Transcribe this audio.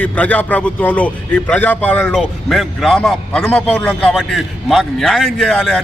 ఈ ప్రజాప్రభుత్వంలో, ఈ ప్రజాపాలనలో మేము గ్రామ ప్రథమ పౌరులం కాబట్టి మాకు న్యాయం చేయాలి.